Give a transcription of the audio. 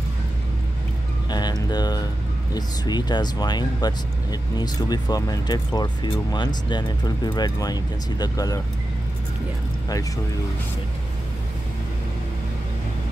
And it's sweet as wine, but it needs to be fermented for a few months. Then it will be red wine. You can see the color. Yeah. I'll show you it.